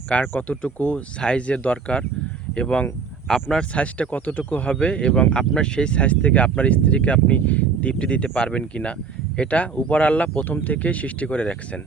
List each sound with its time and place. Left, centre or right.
0.1 s speech: left